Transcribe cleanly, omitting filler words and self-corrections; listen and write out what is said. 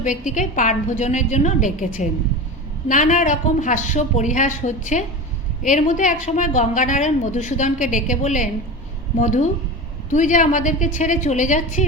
ব্যক্তিকে পান ভোজনের জন্য ডেকেছেন। নানা রকম হাস্য পরিহাস হচ্ছে। এর মধ্যে একসময় গঙ্গানারায়ণ মধুসূদনকে ডেকে বললেন, মধু, তুই যে আমাদেরকে ছেড়ে চলে যাচ্ছিস।